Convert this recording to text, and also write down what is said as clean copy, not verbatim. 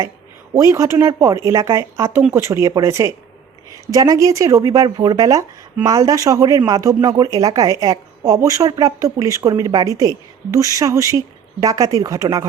ওই ঘটনার পর এলাকায় আতঙ্ক ছড়িয়ে পড়েছে। জানা গিয়েছে, রবিবার ভোরবেলা মালদা শহরের মাধবনগর এলাকায় এক অবসরপ্রাপ্ত পুলিশকর্মীর বাড়িতে দুঃসাহসিক ডাকাতির ঘটনা।